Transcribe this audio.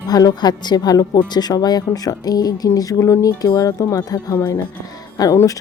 ভালো খাচ্ছে, ভালো পড়ছে, সবাই এখন এই জিনিসগুলো নিয়ে কেউ আর অত মাথা ঘামায় না। আর অনুষ্ঠান।